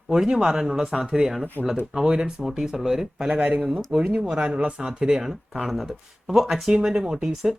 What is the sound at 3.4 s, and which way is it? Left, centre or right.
Speech, right.